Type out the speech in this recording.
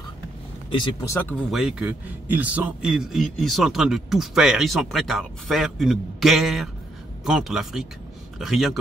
Et c'est pour ça que vous voyez qu'ils sont en train de tout faire. Ils sont prêts à faire une guerre contre l'Afrique, rien que